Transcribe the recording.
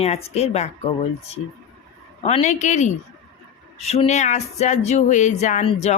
আজকের বাক্য বলছি। অনেকেরই শুনে আশ্চর্য হয়ে যান।